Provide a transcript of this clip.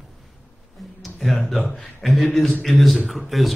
And it is a